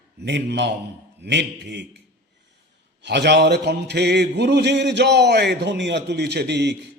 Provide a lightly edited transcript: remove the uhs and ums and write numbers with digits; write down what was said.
নির্মম নির্ভীক। হাজার কণ্ঠে গুরুজির জয় ধ্বনিয়া তুলিছে দিক।